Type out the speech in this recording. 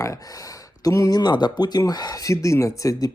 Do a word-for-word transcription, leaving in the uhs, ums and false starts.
Тому не треба. Потім фіди на цей.